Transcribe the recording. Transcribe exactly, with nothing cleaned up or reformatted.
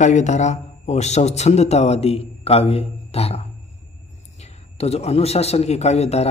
काव्य धारा और स्वच्छंदतावादी काव्य धारा। तो जो अनुशासन की काव्य धारा।